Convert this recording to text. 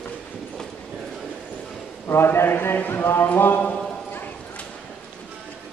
Right, Derek next, Lara 1.